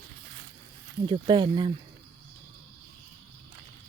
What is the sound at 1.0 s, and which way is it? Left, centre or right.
Speech, centre.